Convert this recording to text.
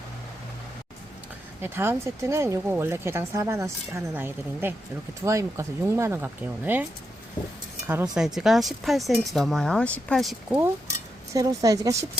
네, 다음 세트는 요거 원래 개당 4만원씩 하는 아이들인데 이렇게 두 아이 묶어서 6만원 갈게요. 오늘 가로 사이즈가 18cm 넘어요. 18, 19, 세로 사이즈가 14.